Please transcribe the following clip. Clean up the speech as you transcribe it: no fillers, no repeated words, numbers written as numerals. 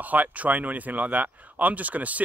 Hype train or anything like that. I'm just going to sit